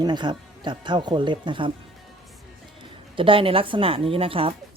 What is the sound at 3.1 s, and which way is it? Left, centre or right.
A woman's voice, centre.